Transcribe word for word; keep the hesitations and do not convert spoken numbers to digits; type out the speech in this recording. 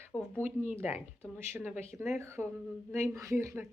в будній день, тому що на вихідних неймовірна.